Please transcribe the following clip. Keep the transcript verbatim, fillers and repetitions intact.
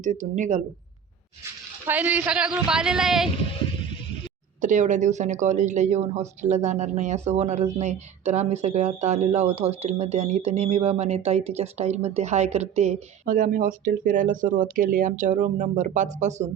तिथून निघालो. फायनली सगळा ग्रुप आलेला आहे. तर एवढ्या दिवसाने कॉलेजला येऊन हॉस्टेलला जाणार नाही असं होणारच नाही. तर आम्ही सगळे आता आलेलो आहोत हॉस्टेलमध्ये आणि इथं नेहमीप्रमाणे ताई तिच्या स्टाईलमध्ये हाय करते. मग आम्ही हॉस्टेल फिरायला सुरुवात केली आमच्या रूम नंबर पाचपासून.